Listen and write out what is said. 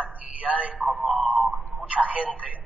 Actividades como mucha gente.